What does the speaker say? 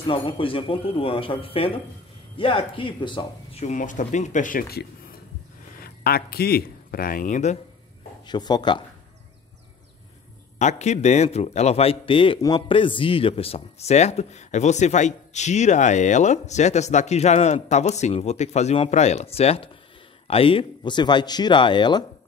Alguma coisinha pontuda, uma chave de fenda. E aqui, pessoal, deixa eu mostrar bem de pertinho aqui. Aqui, para ainda, deixa eu focar. Aqui dentro, ela vai ter uma presilha, pessoal, certo? Aí você vai tirar ela, certo? Essa daqui já tava assim, eu vou ter que fazer uma para ela, certo? Aí você vai tirar ela.